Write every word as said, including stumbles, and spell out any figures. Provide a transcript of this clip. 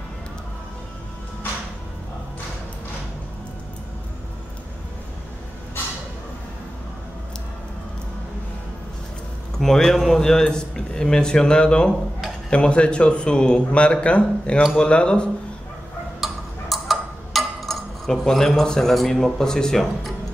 Como habíamos ya mencionado, hemos hecho su marca en ambos lados. Lo ponemos en la misma posición.